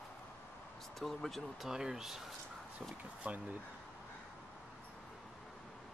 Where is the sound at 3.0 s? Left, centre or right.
Right.